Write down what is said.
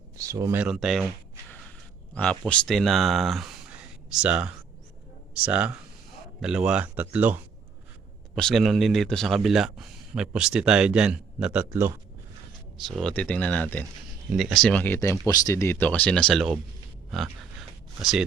So mayroon tayong poste na isa, isa, dalawa, tatlo. Tapos ganun din dito sa kabila. May poste tayo dyan na tatlo. So titingnan natin. Hindi kasi makita yung poste dito kasi nasa loob. Ha? Kasi